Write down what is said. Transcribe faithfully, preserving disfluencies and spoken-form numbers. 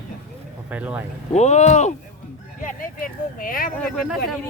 เอาไปลอย โอ้ เพื่อนในเฟซบุ๊กแหมมันเป็นเพื่อนนี่